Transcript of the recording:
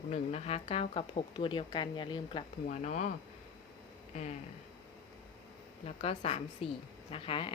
1 นะคะ 9 กับ 6 ตัวเดียวกันอย่าลืมกลับหัวเนาะ แล้วก็ 3 4 นะคะ